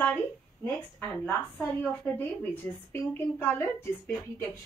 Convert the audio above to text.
Saree. Next and last saree of the day, which is pink in color, जिस पे भी texture.